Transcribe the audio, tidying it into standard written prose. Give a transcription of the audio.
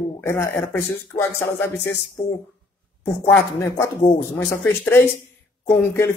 Era preciso que o Águia Salazar vencesse por 4, né? 4 gols, mas só fez 3 com o que ele.